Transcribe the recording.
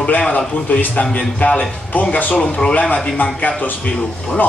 Problema dal punto di vista ambientale ponga solo un problema di mancato sviluppo. No,